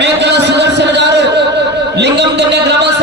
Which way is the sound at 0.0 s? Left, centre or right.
Right.